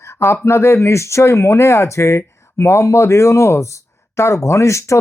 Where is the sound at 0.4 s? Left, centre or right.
Left.